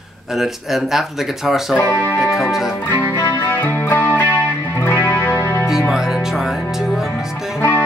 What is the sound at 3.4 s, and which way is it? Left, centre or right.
Music, left.